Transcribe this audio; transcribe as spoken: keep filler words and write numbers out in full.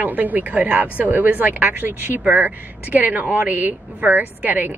Don't think we could have. So it was like actually cheaper to get an Audi versus getting